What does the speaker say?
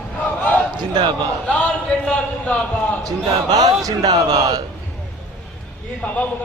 జిందాబాద్. లాల్ జెండా జిందాబాద్. జిందాబాద్, జిందాబాద్. ఈ సభ.